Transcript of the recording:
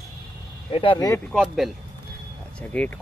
এটা রেড কদবেল। আচ্ছা, রেড।